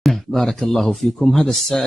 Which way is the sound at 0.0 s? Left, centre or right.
Centre.